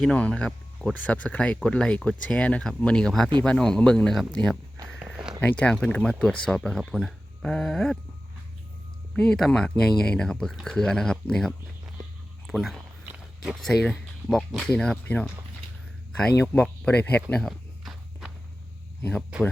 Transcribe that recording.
พี่น้องนะครับ กด Subscribe กดไลค์กดแชร์นะครับมื้อนี้ก็พาพี่พาน้องมาเบิ่งนะครับนี่ครับ นายจ้างเพิ่นก็มาตรวจสอบแล้วครับพุ่นนะป๊าด มีแตะหมากใหญ่ๆนะครับบักเขือนะครับนี่ครับ พุ่นนะ เก็บใส่เลยบล็อกที่นะครับ พี่น้อง ขายยกบล็อกบ่ได้แพ็คนะครับ นี่ครับพุ่นนะ